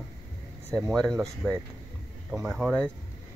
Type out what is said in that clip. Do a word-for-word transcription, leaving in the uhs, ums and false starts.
Se mueren los betas. Lo mejor es.